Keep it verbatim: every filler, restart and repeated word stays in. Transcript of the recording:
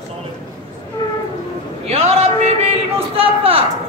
Ya Rabbi bil Mustafa.